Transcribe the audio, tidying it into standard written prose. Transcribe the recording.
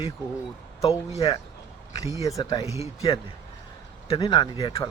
ကို3ရက်4ရက်စတိုင်အေးပြက်နေတနင်္လာနေ့တည်းထွက်။